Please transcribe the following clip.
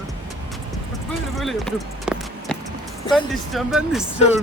Bak böyle böyle yapıyorum. Ben de istiyorum, ben de istiyorum.